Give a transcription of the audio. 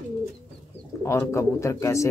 और कबूतर कैसे।